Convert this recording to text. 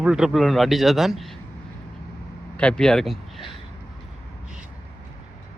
Triple triple அடித்தா தான் ஹாப்பியாக இருக்கும்.